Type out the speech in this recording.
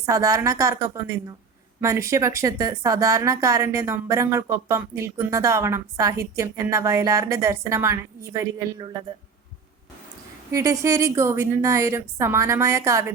സാധാരണക്കാർക്കൊപ്പം നിന്നു. മനുഷ്യപക്ഷത്ത് സാധാരണക്കാരന്റെ നൊമ്പരങ്ങൾക്കൊപ്പം നിൽക്കുന്നതാവണം സാഹിത്യം എന്ന വയലാറിന്റെ ദർശനമാണ് ഈ വരികളിലുള്ളത്. ഇടശ്ശേരി ഗോവിന്ദൻ നായരും സമാനമായ കാവ്യ.